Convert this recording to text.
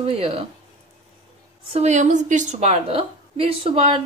Sıvı yağı. Sıvı yağımız 1 su bardağı. 1 su bardağı.